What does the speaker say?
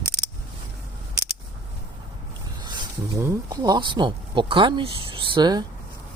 Ну, класно. Покамість все.